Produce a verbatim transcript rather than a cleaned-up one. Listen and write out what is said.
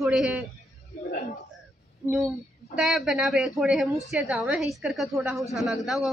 थोड़े है न्यू तय बनावे, थोड़े है मुझसे जावे है, इस करके थोड़ा हौसला लगता होगा।